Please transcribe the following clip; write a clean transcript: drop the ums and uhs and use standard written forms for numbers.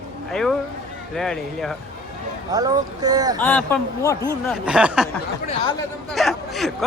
આવ્યું રેડી, લ્યો. હાલો, ઓકે. હા, પણ મોઢું ના.